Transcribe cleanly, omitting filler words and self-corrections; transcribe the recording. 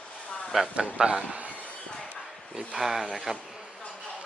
แบบต่างๆ นี่ผ้านะครับ